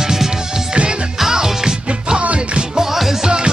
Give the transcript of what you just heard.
Spin out your party poison.